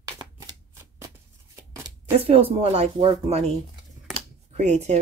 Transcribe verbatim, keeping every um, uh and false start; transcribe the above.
This feels more like work, money, creativity.